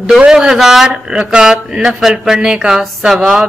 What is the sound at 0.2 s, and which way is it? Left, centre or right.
Speech, centre.